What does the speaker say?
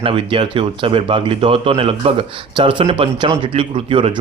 વિદ્યાર્થીઓ ઉત્સાહભેર ભાગ લીધો હતો અને લગભગ 495 જેટલી કૃતિઓ રજૂ.